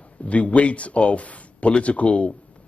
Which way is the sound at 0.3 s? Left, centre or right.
Left.